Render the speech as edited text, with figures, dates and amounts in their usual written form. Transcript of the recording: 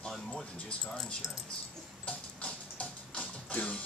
On more than just car insurance.